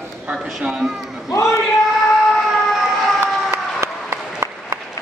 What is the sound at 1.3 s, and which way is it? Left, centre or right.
Speech, left.